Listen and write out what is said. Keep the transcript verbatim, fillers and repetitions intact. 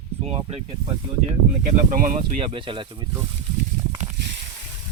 શું આપણે ફેરફાર થયો છે અને કેટલા પ્રમાણમાં સુયા બેસેલા છે મિત્રો.